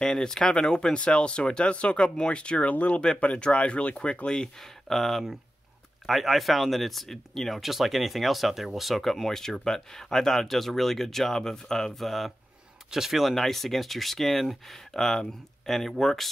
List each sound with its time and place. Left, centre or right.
0.0 s speech: centre
4.6 s speech: centre
12.0 s speech: centre
13.3 s speech: centre